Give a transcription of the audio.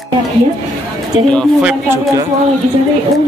Ya. Jadi Ada vape juga. Lagi cari.